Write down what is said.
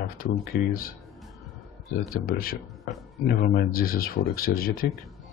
Have to increase the temperature. Never mind, this is for exergetic.